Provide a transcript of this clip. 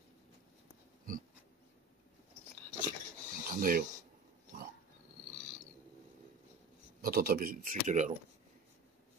うん。噛んでよ。ほら。またたびついてるやろ。